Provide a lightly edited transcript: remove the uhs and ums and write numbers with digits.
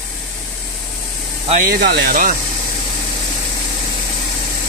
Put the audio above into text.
Aí, galera, ó.